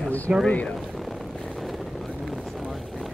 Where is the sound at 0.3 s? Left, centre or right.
Right.